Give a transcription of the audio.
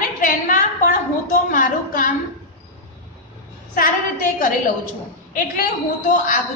અને ટ્રેનમાં પણ હું તો મારું કામ સારી રીતે કરી લઉં છું, એટલે હું તો આ.